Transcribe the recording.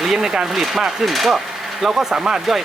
เลี้ยงในการผลิตมากขึ้น ก็เราก็สามารถย่อย